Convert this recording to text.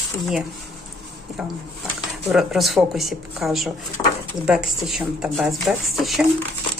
Є. Я вам так в розфокусі покажу з бекстічем та без бекстіча.